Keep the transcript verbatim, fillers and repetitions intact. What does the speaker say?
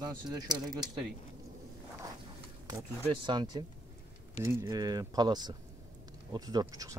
Ben size şöyle göstereyim. otuz beş santim e, palası. otuz dört buçuk santim.